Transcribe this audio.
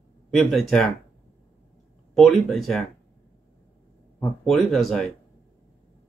Viêm đại tràng, polyp đại tràng hoặc polyp dạ dày.